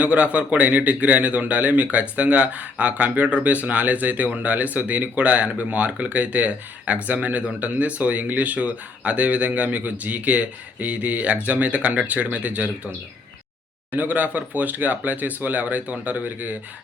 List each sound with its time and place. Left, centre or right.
0.0 s speech: right
13.9 s speech: right